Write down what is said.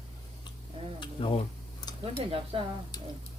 요거. 그건 잡사.